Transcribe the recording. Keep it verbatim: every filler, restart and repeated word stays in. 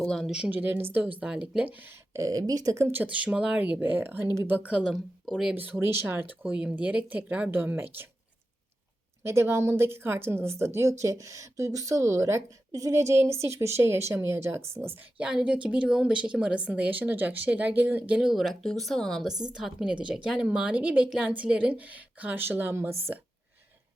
Olan düşüncelerinizde özellikle bir takım çatışmalar gibi, hani bir bakalım, oraya bir soru işareti koyayım diyerek tekrar dönmek. Ve devamındaki kartınızda diyor ki duygusal olarak üzüleceğiniz hiçbir şey yaşamayacaksınız. Yani diyor ki bir ve on beş Ekim arasında yaşanacak şeyler genel olarak duygusal anlamda sizi tatmin edecek. Yani manevi beklentilerin karşılanması.